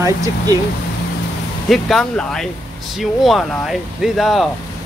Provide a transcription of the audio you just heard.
来这间，彼工来，伤晚来，你知无？